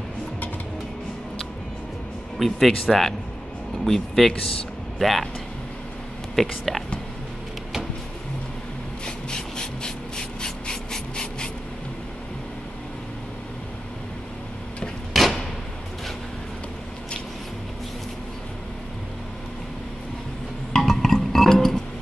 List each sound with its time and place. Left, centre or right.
2.3 s speech: centre
4.3 s speech: left
4.9 s speech: centre
6.3 s speech: centre
9.0 s rub: centre
15.2 s a sound: centre
20.7 s music: centre